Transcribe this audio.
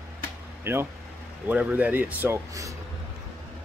You know, whatever that is. So.